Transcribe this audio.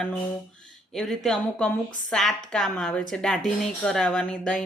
એવી રીતે અમુક અમુક 7 કામ આવે છે. દાઢી નહીં કરાવવાની, દહીં.